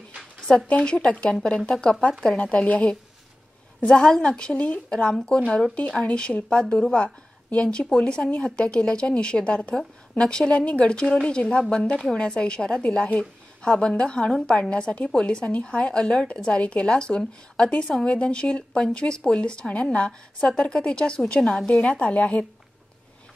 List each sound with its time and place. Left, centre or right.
0.7 s a woman's voice: centre
22.1 s speech: centre